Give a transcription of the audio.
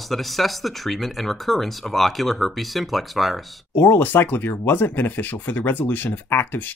That assess the treatment and recurrence of ocular herpes simplex virus. Oral acyclovir wasn't beneficial for the resolution of active